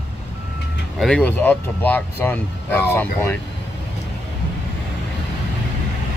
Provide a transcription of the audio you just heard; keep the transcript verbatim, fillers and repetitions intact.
I think it was up to block sun at some Oh, okay. point.